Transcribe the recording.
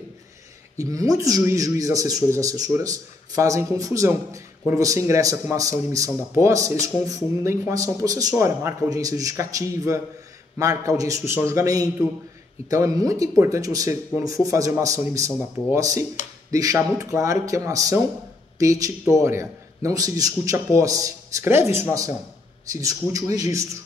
E muitos juízes, juízes, assessores e assessoras fazem confusão. Quando você ingressa com uma ação de imissão da posse, eles confundem com ação possessória. Marca audiência justificativa, marca audiência de instrução de julgamento. Então é muito importante você, quando for fazer uma ação de imissão da posse, deixar muito claro que é uma ação petitória. Não se discute a posse. Escreve isso na ação. Se discute o registro.